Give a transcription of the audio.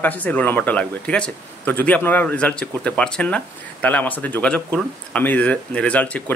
আছে, সেই রোল নাম্বারটা লাগবে, ঠিক আছে? তো যদি আপনারা রেজাল্ট চেক করতে পারছেন না, তাহলে আমার সাথে যোগাযোগ করুন, আমি রেজাল্ট চেক করে।